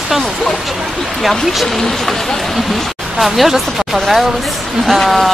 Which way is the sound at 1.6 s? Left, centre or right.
Centre.